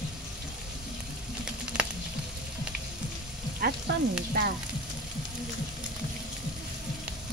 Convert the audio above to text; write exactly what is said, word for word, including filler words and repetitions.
At paminta.